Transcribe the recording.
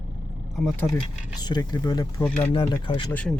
Ama tabii sürekli böyle problemlerle karşılaşınca.